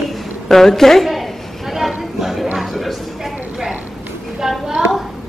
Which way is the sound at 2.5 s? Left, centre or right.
Centre.